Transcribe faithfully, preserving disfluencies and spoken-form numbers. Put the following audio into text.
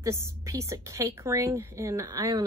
This piece of cake ring, and I don't